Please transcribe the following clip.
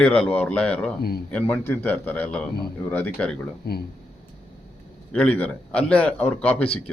ಇರಲ್ವ ಅವ್ರ ಲಾಯರು? ಏನು ಮಣ್ಣು ತಿಂತಾ ಇರ್ತಾರೆ ಎಲ್ಲರನ್ನು ಇವ್ರ ಅಧಿಕಾರಿಗಳು. ಹೇಳಿದ್ದಾರೆ, ಅಲ್ಲೇ ಅವ್ರ ಕಾಪಿ ಸಿಕ್ಕಿದೆ.